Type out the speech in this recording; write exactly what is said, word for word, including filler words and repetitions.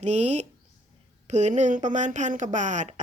นี้ ผืนหนึ่งประมาณพันกว่าบาท